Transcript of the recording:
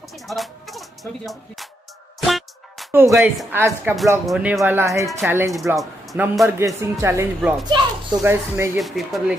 तो गाइस आज का ब्लॉग होने वाला है challenge blog, number guessing challenge blog. तो गाइस मैं ये पेपर।